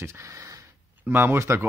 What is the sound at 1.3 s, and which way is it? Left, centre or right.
Speech, right.